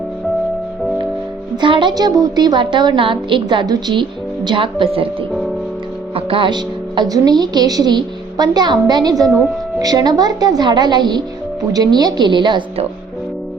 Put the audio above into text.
झाडाच्या भोवती वातावरणात एक जादूची झाक पसरते. आकाश अजूनही केशरी, पण त्या आंब्याने जणू क्षणभर त्या झाडालाही पूजनीय केलेलं असतं.